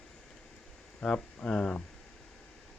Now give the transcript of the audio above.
ครับ